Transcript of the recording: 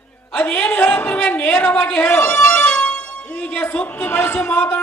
ಅದೇನು ಹೇಳುತ್ತಿರುವೆ ನೇರವಾಗಿ ಹೇಳು. ಹೀಗೆ ಸುತ್ತಿ ಬಳಸಿ ಮಾತನಾಡ.